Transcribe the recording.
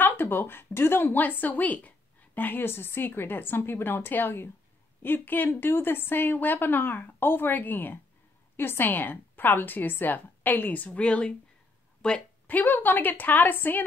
Comfortable, do them once a week. Now, here's the secret that some people don't tell you. You can do the same webinar over again. You're saying probably to yourself, Alyece, really? But people are going to get tired of seeing